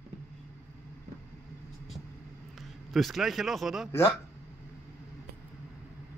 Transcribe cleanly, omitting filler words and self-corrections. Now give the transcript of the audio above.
Durchs gleiche Loch, oder? Ja.